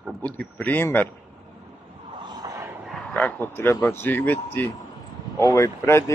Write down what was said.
Budi primer kako treba živeti ovaj predivni.